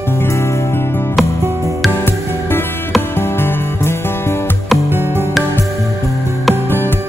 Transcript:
(no speech)